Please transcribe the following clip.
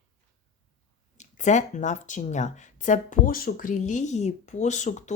Це навчання, це пошук релігії, пошук.